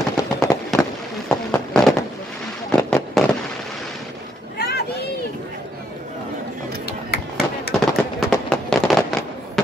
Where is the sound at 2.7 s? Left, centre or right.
Centre.